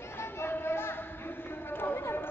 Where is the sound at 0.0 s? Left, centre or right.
Left.